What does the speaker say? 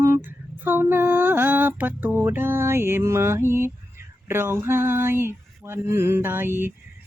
เฝ้าหน้าประตูได้ไหม ร้องไห้วันใด